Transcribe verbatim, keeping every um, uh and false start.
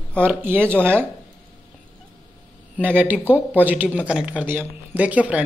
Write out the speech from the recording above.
और ये जो है नेगेटिव को पॉजिटिव में कनेक्ट कर दिया। देखिए फ्रेंड।